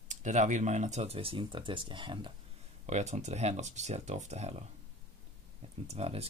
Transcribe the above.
Det där vill man ju naturligtvis inte att det ska hända. Och jag tror inte det händer speciellt ofta heller. Jag vet inte vad det.